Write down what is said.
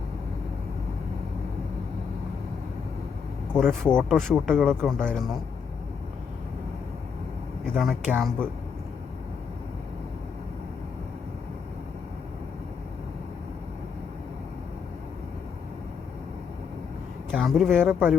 കുറേ ഫോട്ടോഷൂട്ടുകളൊക്കെ ഉണ്ടായിരുന്നു. ഇതാണ് ക്യാമ്പ്. ക്യാമ്പിൽ വേറെ.